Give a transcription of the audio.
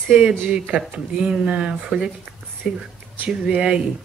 Ser de cartolina, folha que você tiver aí.